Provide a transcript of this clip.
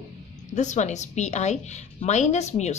This one is Pi minus mu.